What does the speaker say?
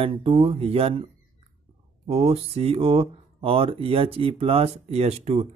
N2 NO CO और He plus H2।